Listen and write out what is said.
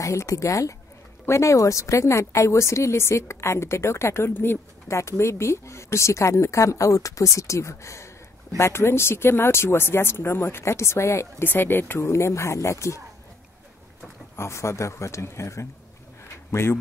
Healthy girl. When I was pregnant, I was really sick, and the doctor told me that maybe she can come out positive. But when she came out, she was just normal. That is why I decided to name her Lucky. Our Father who art in heaven, may you